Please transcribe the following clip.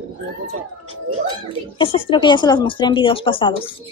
Estas creo que ya se las mostré en videos pasados.